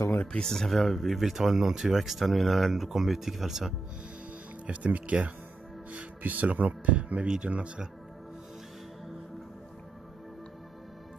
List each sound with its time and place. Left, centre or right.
0.3 s speech: centre
4.6 s speech: right